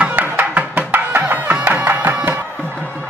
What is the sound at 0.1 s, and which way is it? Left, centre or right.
Music, right.